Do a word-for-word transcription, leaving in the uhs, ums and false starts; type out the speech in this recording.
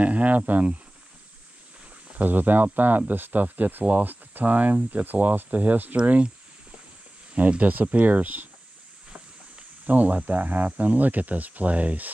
It happen. Because without that, this stuff gets lost to time, gets lost to history, and it disappears. Don't let that happen. Look at this place.